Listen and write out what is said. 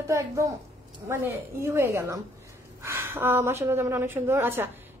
তো একদম মানে ই হয়ে গেলাম। মাশাআল্লাহ, জামাটা অনেক সুন্দর। আচ্ছা।